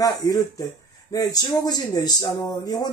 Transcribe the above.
がいるって。ね、中国人で、日本